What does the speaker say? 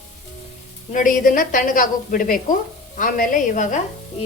ನೋಡಿ, ಇದನ್ನು ತಣ್ಣಗಾಗೋಕೆ ಬಿಡಬೇಕು. ಆಮೇಲೆ ಇವಾಗ ಈ